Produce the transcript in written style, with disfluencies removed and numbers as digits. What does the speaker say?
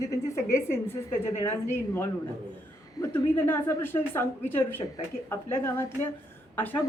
त्यांचे सगळे सेन्सेस त्याच्यात येणार, म्हणजे इन्व्हॉल्व्ह होणार. मग तुम्ही त्यांना असा प्रश्न विचारू शकता की आपल्या गावातल्या अशा